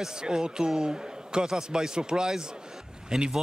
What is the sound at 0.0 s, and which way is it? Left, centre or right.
Speech, centre.